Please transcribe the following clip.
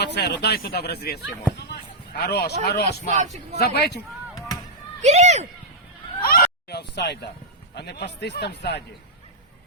Церу, дай туда в развес ему. Хорош, хорош, Марк. Забить. Кирилл! Офсайда, а не пастись там сзади.